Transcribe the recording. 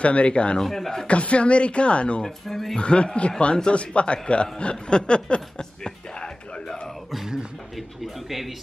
Caffè americano. Caffè americano! Caffè americano. Quanto spacca! Spettacolo! E tu che hai visto?